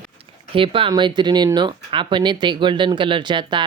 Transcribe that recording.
हे पहा मैत्रिणींनो, आपण येथे गोल्डन कलरच्या तार.